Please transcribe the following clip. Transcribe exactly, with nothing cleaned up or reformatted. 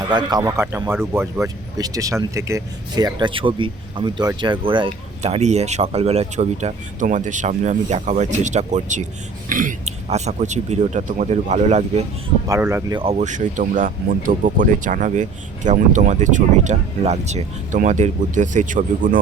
নাগাদ কামাকাটামারু বজবজ স্টেশন থেকে সে একটা ছবি আমি দরজার গোড়ায় দাঁড়িয়ে সকালবেলার ছবিটা তোমাদের সামনে আমি দেখাবার চেষ্টা করছি। আশা করছি ভিডিওটা তোমাদের ভালো লাগবে। ভালো লাগলে অবশ্যই তোমরা মন্তব্য করে জানাবে কেমন তোমাদের ছবিটা লাগছে। তোমাদের উদ্দেশ্যে ছবিগুলো।